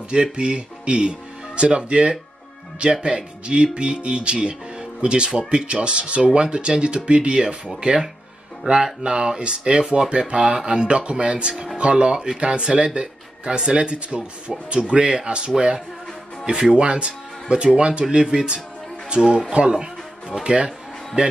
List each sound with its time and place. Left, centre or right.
0.1 s speech: right
8.6 s speech: right
9.0 s speech: centre
15.5 s speech: centre
16.7 s speech: right